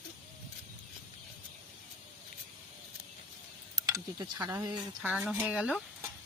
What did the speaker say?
এটা ছাড়ানো হয়ে গেল।